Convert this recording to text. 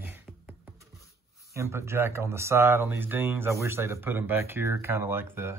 Input jack on the side on these Deans. I wish they'd have put them back here, kind of like the